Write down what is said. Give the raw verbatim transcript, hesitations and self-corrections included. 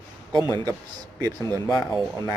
ก็เหมือนกับเปรียบเสมือนว่าเอาเอาน้ำ